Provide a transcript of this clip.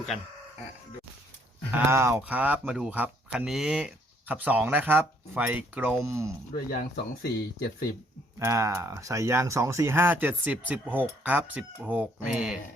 กัน อ้าวครับมาดูครับ คันนี้ขับ2นะครับ ไฟกลม ด้วยยาง24 70 ใส่ยาง 2 4 5 70 16 ครับ 16 นี่